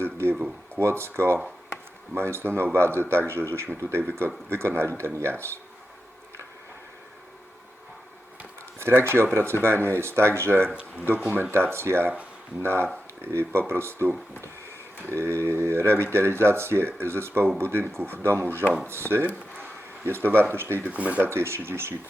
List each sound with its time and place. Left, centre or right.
0.0 s a sound: right
0.8 s speech: right
8.8 s speech: right
20.8 s speech: right
21.3 s speech: right